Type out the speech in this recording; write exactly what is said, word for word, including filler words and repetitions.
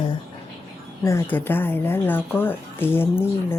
น่าจะได้แล้วเราก็เตรียมนี่เลย